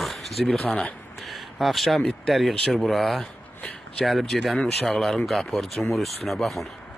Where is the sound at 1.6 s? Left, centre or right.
Centre.